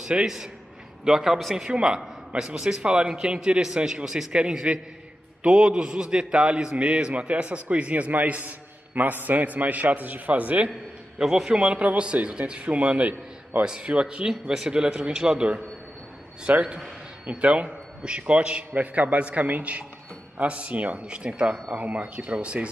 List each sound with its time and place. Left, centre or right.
0.1 s a man's voice: right
1.0 s a man's voice: centre; by 10.7 s right
11.1 s a man's voice: centre
11.5 s a man's voice: right
16.5 s a man's voice: right
17.3 s a man's voice: right
21.7 s a man's voice: right
22.0 s a man's voice: right